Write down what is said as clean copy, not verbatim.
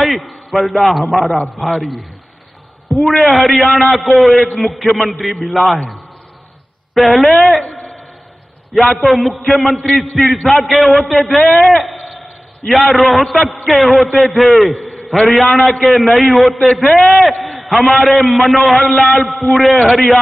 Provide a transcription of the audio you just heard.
पलड़ा हमारा भारी है। पूरे हरियाणा को एक मुख्यमंत्री मिला है। पहले या तो मुख्यमंत्री सिरसा के होते थे या रोहतक के होते थे, हरियाणा के नहीं होते थे। हमारे मनोहर लाल पूरे हरियाणा।